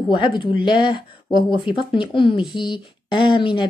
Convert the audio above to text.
عبد الله وهو في بطن أمه آمنة.